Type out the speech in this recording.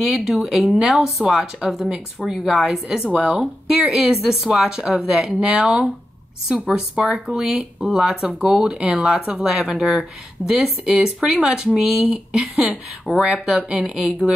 Did do a nail swatch of the mix for you guys as well. Here is the swatch of that nail. Super sparkly, lots of gold and lots of lavender. This is pretty much me wrapped up in a glitter.